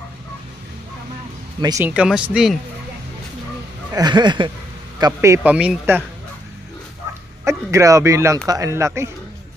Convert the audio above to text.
May singkamas din. Kape, paminta. At grabe yung langka, ang laki.